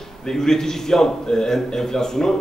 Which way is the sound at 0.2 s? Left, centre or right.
Centre.